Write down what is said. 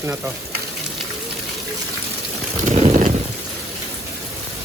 Na to.